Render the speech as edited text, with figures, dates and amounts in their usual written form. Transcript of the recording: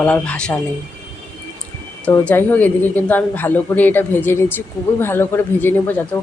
বলার ভাষা নেই। তো যাই হোক, এদিকে কিন্তু আমি ভালো করে এটা ভেজে নিচ্ছি, খুবই ভালো করে ভেজে নেবো যাতে।